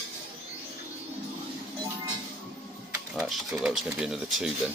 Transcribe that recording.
I actually thought that was going to be another 2 then.